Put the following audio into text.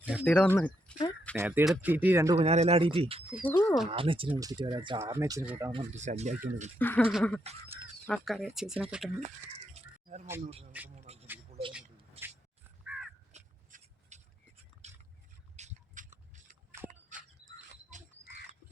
നേരത്തെ ഇവിടെ വന്ന്, നേരത്തെ ഇവിടെ എത്തിയിട്ട് രണ്ട് ഊഞ്ഞാലെല്ലാം ആടിയിട്ട് ആറിനച്ചിനെ കൂട്ടിട്ട് വരാം, ആറിനച്ചിനെ കൂട്ടാൻ പറഞ്ഞിട്ട് ശല്യമാക്കിക്കൊണ്ട്. ആർക്കറിയാം ചേച്ചിനെ കൂട്ടണം.